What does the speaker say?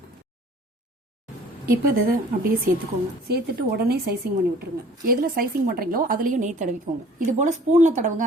இப்போ இதை அப்படியே சேர்த்துக்கோங்க. சேர்த்துட்டு உடனே சைசிங் பண்ணி விட்டுருங்க. எதில் சைசிங் பண்ணுறீங்களோ அதுலேயும் நெய் தடவிக்கோங்க. இது போல் ஸ்பூனில் தடவுங்க.